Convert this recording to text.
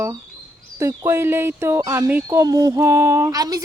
তুই কইলেই তো আমি কমু হ। আমি।